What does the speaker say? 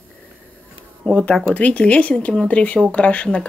Вот так вот, видите, лесенки внутри все украшено.